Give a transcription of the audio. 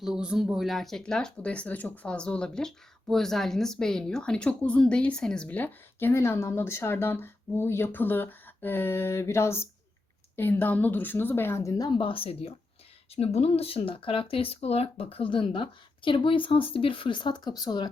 Uzun boylu erkekler bu destede çok fazla olabilir. Bu özelliğinizi beğeniyor. Hani çok uzun değilseniz bile genel anlamda dışarıdan bu yapılı, biraz endamlı duruşunuzu beğendiğinden bahsediyor. Şimdi bunun dışında karakteristik olarak bakıldığında bir kere bu insan sizi bir fırsat kapısı olarak